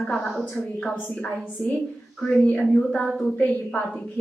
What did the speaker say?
ကာလအုပ်ချုပ်ရေးကောင်စီ IEC ကရင်နီအမျိုးသားတိုးတက်ရေးပါတီ။